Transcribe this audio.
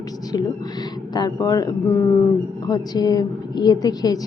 ছিল। তারপর হচ্ছে ইয়েতে খেয়েছি।